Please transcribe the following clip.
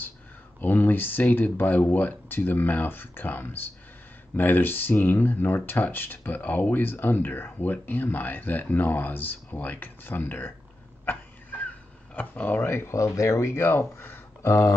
Only sated by what to the mouth comes. Neither seen nor touched, but always under. What am I that gnaws like thunder? All right, well, there we go.